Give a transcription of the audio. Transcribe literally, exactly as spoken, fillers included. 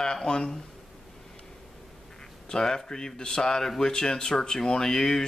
That one. So after you've decided which inserts you want to use,